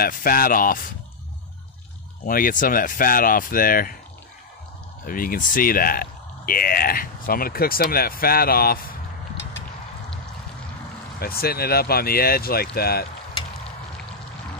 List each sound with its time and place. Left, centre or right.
0.0 s speech: left
2.2 s speech: left
5.0 s speech: left
11.1 s speech: left